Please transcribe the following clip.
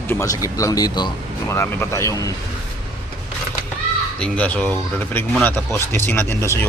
Medyo masikip lang dito. Marami pa tayong tingga. So, re-repair ko muna tapos testing natin doon sa